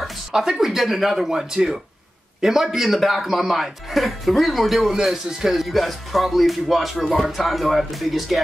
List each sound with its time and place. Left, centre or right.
0.3 s speech: centre